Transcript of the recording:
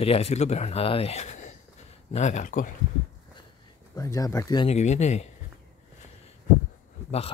Quería decirlo, pero nada de alcohol. Ya a partir del año que viene baja.